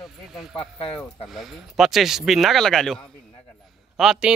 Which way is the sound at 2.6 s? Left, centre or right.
Centre.